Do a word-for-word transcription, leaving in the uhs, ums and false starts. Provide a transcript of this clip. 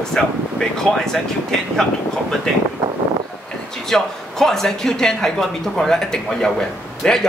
Cell，被 coenzyme Q 十 help to convert them into energy。之後 coenzyme Q 十喺個 mitochondria 一定會有嘅，你一有。